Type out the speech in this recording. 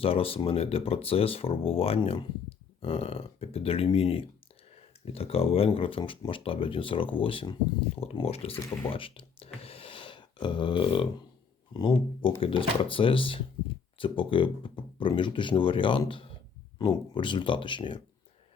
Зараз у мене йде процес фарбування під алюміній літака Венгер в масштабі 1,48. От можете це побачити. Ну, поки йде процес, це поки проміжуточний варіант, ну, результат точніше.